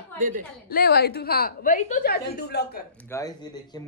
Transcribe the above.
दे दे। ले भाई तू, हाँ वही तो चाची। चल तू ब्लॉग कर। गाइस ये देखिए।